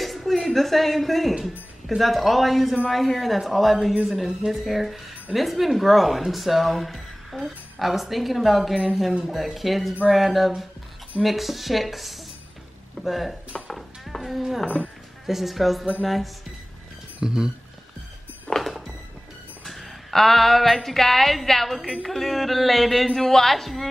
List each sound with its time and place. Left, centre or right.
0.0 s a sound: centre
2.0 s a woman's voice: centre
13.7 s a sound: centre
14.2 s a woman's voice: centre
17.2 s speech: right
18.5 s music: left
19.6 s a woman's voice: centre